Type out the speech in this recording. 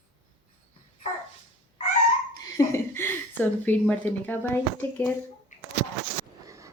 So feed ಮಾಡ್ತೀನಿ ಈಗ. Bye, take care.